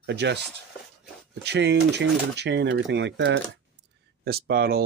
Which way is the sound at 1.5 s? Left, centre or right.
Right.